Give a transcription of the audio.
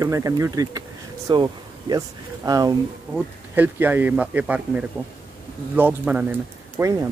करने का new trick. So yes, बहुत हेल्प किया ये पार्क मेरे को व्लॉग्स बनाने में। कोई नहीं।